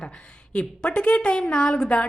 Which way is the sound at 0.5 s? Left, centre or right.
Left.